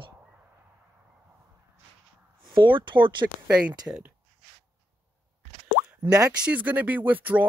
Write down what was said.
4 Torchic fainted. Next, she's going to be withdrawing.